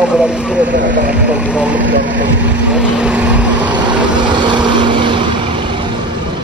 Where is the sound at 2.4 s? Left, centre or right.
Centre.